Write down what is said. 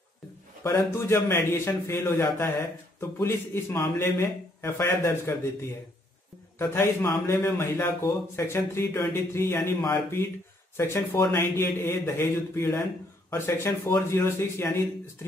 परंतु जब मेडिएशन फेल हो जाता है तो पुलिस इस मामले में एफआईआर दर्ज कर देती है तथा इस मामले में महिला को सेक्शन 323 यानी मारपीट, सेक्शन 498A दहेज उत्पीड़न और सेक्शन 406 यानी स्त्री।